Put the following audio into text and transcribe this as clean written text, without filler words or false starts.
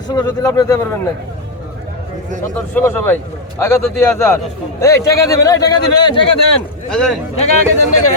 1600 দিলে আপনি দিতে পারবেন নাকি? 1700 1600 ভাই, আগে তো 2000। এই টাকা দিবেন, এই টাকা দিবেন, টাকা দেন, টাকা আগে দেন নাকি?